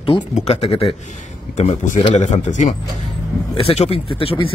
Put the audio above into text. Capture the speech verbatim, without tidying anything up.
Tú buscaste que te, te me pusiera el elefante encima. Ese shopping, este shopping.